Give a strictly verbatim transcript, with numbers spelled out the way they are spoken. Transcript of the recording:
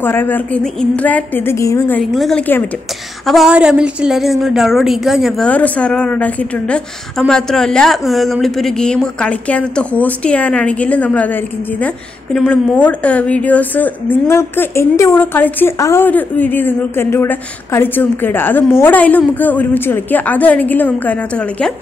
കുറേ പേർക്ക് ഇന്ന് ഇൻട്രാക്ട് ചെയ്ത് ഗെയിമും കാര്യങ്ങളും കളിക്കാൻ പറ്റും. അപ്പോൾ ആ ഒരു അബിലിറ്റി എല്ലാവരും നിങ്ങൾ ഡൗൺലോഡ് ചെയ്യുക. ഞാൻ വേറൊരു സെർവർ ഉണ്ടാക്കിയിട്ടുണ്ട്. അത് മാത്രമല്ല, നമ്മളിപ്പോൾ ഒരു ഗെയിം കളിക്കാനത്ത് ഹോസ്റ്റ് ചെയ്യാനാണെങ്കിലും നമ്മളതായിരിക്കും ചെയ്യുന്നത്. പിന്നെ നമ്മൾ മോഡ് വീഡിയോസ് നിങ്ങൾക്ക് എന്റെ കൂടെ കളിച്ച് ആ ഒരു വീഡിയോ നിങ്ങൾക്ക് എന്റെ കൂടെ കളിച്ച് നമുക്ക് ഇടാം. അത് മോഡായാലും നമുക്ക് ഒരുമിച്ച് കളിക്കാം, അതാണെങ്കിലും നമുക്ക് അതിനകത്ത് കളിക്കാം.